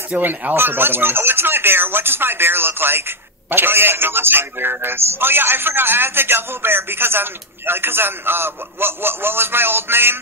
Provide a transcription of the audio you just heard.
Still in alpha, by the way. What's my bear? What does my bear look like? Oh yeah, he looks like. My bear is. Oh yeah, I forgot. I have the devil bear because I'm what was my old name?